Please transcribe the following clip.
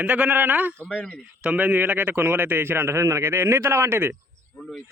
ఎంత కొన్నారన్నా? 98. 98,000కైతే కొనుగోలు అయితే చేసిరంట ఫ్రెండ్స్ మనకైతే. ఎన్ని ఈతల వంట ఇది? రెండు.